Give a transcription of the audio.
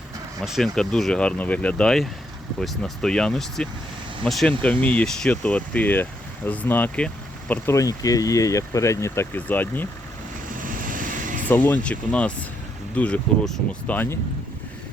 Машинка дуже гарно виглядає. Ось на стояночці. Машинка вміє щитувати знаки. Парктроніки є як передні, так і задні. Салончик у нас в дуже хорошому стані.